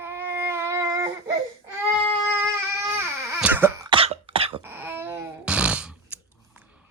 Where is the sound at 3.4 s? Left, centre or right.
Centre.